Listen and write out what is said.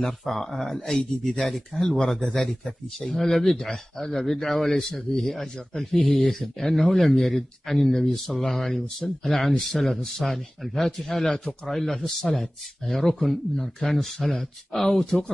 نرفع الأيدي بذلك، هل ورد ذلك في شيء؟ هذا بدعة، هذا بدعة وليس فيه أجر، بل فيه إثم، لأنه لم يرد عن النبي صلى الله عليه وسلم ولا عن السلف الصالح. الفاتحة لا تقرأ إلا في الصلاة، هي ركن من أركان الصلاة، أو تقرأ.